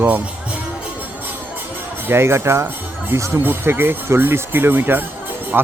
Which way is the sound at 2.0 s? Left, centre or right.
Right.